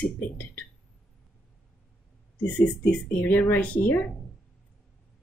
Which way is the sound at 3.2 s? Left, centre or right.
Left.